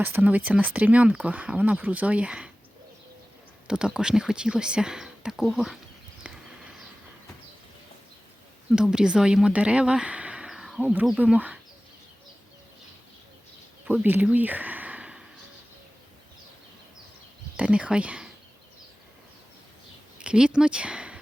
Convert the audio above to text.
Становиться на стрімянку, а вона вгрузає. То також не хотілося такого. Добрізаємо дерева, обробимо, побілю їх. Та нехай квітнуть.